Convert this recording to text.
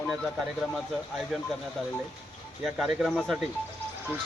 लावण्याचा कार्यक्रमाचं आयोजन करण्यात आलेलं आहे. या कार्यक्रमासाठी.